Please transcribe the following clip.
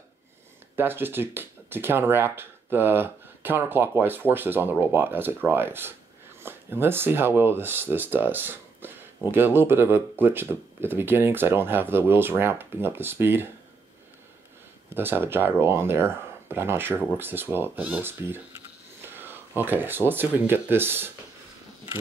That's just to counteract the counterclockwise forces on the robot as it drives. And let's see how well this does. We'll get a little bit of a glitch at the beginning because I don't have the wheels ramping up to speed. It does have a gyro on there, but I'm not sure if it works this well at low speed. Okay, so let's see if we can get this.